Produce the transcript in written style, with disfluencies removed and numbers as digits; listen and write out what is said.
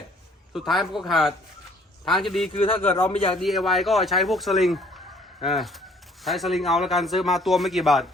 สุดท้ายมันก็ขาด ทางที่ดีคือถ้าเกิดเราไม่อยาก DIY ก็ใช้พวกสลิง ใช้สลิงเอาแล้วกันซื้อมาตัวไม่กี่บาท